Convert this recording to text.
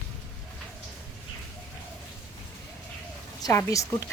চা বিস্কুট।